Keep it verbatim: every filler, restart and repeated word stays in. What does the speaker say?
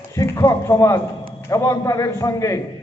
শিক্ষক সমাজ এবং তাদের সঙ্গে।